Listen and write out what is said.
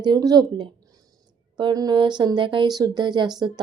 येऊन झोपले. पण संध्याकाळीसुद्धा जास्त.